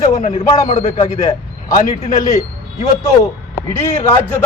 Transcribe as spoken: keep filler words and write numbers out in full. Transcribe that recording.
ನಿರ್ಮಾಣ ಮಾಡಬೇಕಾಗಿದೆ. ಆ ನಿಟ್ಟಿನಲ್ಲಿ ಇವತ್ತು ಇಡೀ ರಾಜ್ಯದ.